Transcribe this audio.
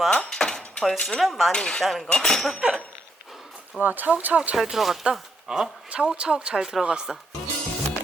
벌 수는 많이 있다는 거. 와, 차곡차곡 잘 들어갔다. 어? 차곡차곡 잘 들어갔어.